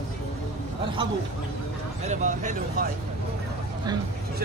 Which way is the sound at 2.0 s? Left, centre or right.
Right.